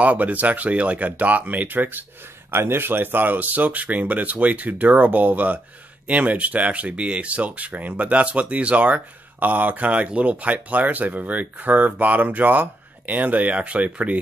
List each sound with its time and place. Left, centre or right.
0.0 s speech: right